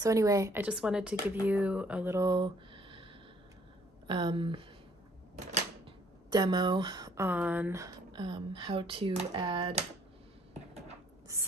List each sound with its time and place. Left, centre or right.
0.0 s speech: centre
4.1 s speech: centre
5.3 s a sound: right
6.3 s speech: centre